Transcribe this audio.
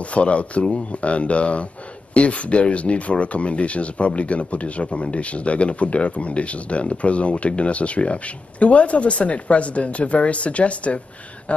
Thought out through, and if there is need for recommendations, they're probably going to put his recommendations. They're going to put their recommendations there, and the president will take the necessary action. The words of the Senate President are very suggestive.